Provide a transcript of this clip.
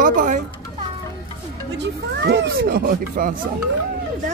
Bye-bye. What'd you find? Whoops. Oh, he found something.